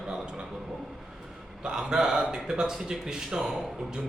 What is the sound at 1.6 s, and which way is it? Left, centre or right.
A man's voice, centre.